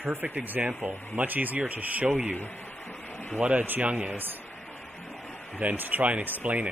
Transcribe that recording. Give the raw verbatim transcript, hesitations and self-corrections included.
Perfect example, much easier to show you what a jiang is than to try and explain it.